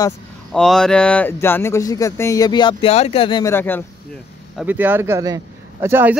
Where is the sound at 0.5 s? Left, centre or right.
Centre.